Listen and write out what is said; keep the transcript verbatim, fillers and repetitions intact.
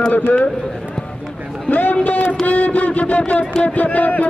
लम्बा गोलकीपर।